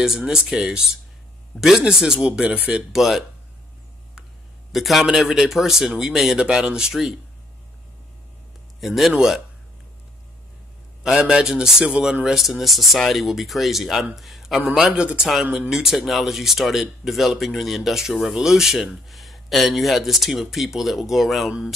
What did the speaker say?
Is in this case, businesses will benefit, but the common everyday person, we may end up out on the street. And then what? I imagine the civil unrest in this society will be crazy. I'm reminded of the time when new technology started developing during the Industrial Revolution, and you had this team of people that would go around.